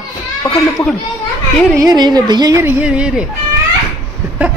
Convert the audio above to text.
पकड़ लो पकड़ लो, ये रे ये रे ये रे भैया, ये रे ये रे ये रे।